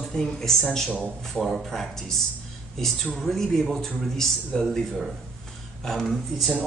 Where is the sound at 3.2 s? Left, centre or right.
Centre.